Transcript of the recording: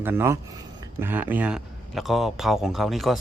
กันเนาะ นะฮะเนี่ยแล้วก็เพลาของเขานี่ก็